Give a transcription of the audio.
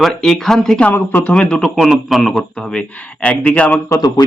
এবার এখান থেকে আমাকে প্রথমে দুটো কোণ উৎপন্ন করতে হবে। একদিকে আমাকে কত?